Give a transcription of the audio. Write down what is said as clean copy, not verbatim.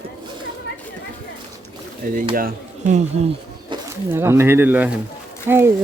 এই যে ইয়া। হুম হুম। আপনি হেঁটে লহেন। এই।